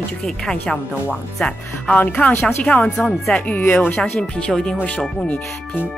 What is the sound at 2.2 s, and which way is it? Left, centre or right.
Speech, left.